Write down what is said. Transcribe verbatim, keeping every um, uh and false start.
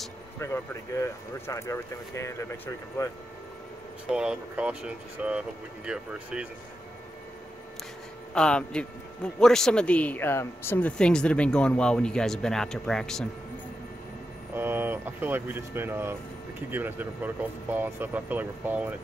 It's been going pretty good. We're trying to do everything we can to make sure we can play. Just following all the precautions, just uh, hope we can get it for a season. Um, what are some of the um, some of the things that have been going well when you guys have been out there practicing? Uh, I feel like we just been, uh, they keep giving us different protocols to follow and stuff, but I feel like we're following it.